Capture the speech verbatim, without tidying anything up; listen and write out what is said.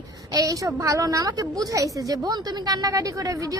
এইসব ভালো না। আমাকে বুঝাইছে যে বোন তুমি কান্নাকাটি করে ভিডিও।